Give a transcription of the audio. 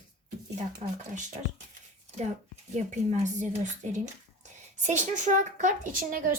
Bir dakika arkadaşlar. Bir dakika yapayım, ben size göstereyim. Seçtim şu an kart içinde.